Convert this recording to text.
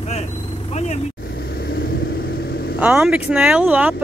Nē, paņem. Ambiks Nellu.